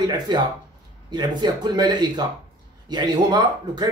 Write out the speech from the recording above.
يلعبوا فيها كل ملائكة، يعني هما لو كان.